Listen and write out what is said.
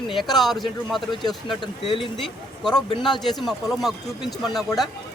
ఎకరా 6 సెంట్లు మాత్రమే చేస్తున్నట్టు తేలింది. కొరవ భిన్నాలు చేసి మా పొలం మాకు చూపించమన్నా కూడా.